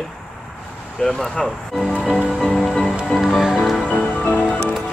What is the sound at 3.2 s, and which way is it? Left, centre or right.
Music, centre.